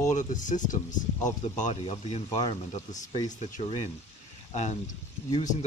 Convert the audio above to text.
All of the systems of the body, of the environment, of the space that you're in, and using